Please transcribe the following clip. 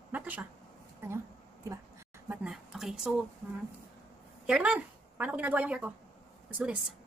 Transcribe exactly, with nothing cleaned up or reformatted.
Matte na siya. Kita nyo? Diba? Matte na. Okay, so, hmm, hair naman! Paano ko ginagawa yung hair ko? Let's do this.